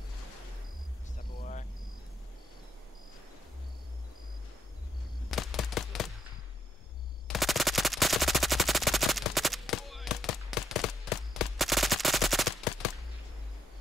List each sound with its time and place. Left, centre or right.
1.4 s cricket: centre
5.3 s a sound: centre
7.2 s machine gun: centre